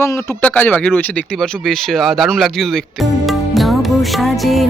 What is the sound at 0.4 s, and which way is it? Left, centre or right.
Speech, left.